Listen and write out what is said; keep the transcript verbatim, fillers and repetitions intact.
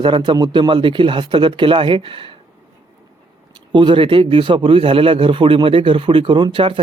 हजारांचा मुद्देमाल देखील हस्तगत केला आहे. ओझर येथे एक दिवसापूर्वी झालेल्या घरफोडीमध्ये घरफोडी करून चार.